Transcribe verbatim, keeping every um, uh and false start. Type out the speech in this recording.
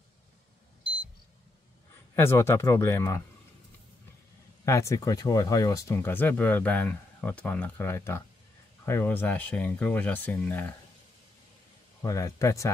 Ez volt a probléma. Látszik, hogy hol hajóztunk az öbölben, ott vannak rajta hajózásaink rózsaszínnel, hol lehet pecá.